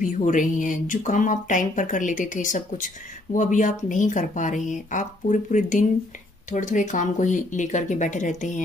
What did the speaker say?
भी हो रहे हैं। जो काम आप टाइम पर कर लेते थे सब कुछ, वो अभी आप नहीं कर पा रहे हैं। आप पूरे पूरे दिन थोड़े थोड़े काम को ही लेकर के बैठे रहते हैं।